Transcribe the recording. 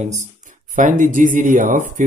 Find the GCD of